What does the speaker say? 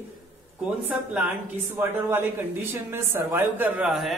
कौन सा प्लांट किस वाटर वाले कंडीशन में सर्वाइव कर रहा है।